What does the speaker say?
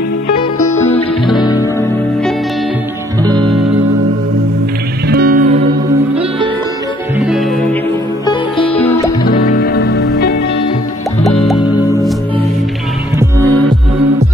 (no speech)